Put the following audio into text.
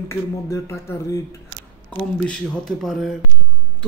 ব্যাংকের মধ্যে টাকার রেট কম বেশি হতে পারে। তো।